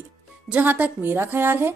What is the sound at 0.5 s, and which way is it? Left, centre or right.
A woman's voice, centre.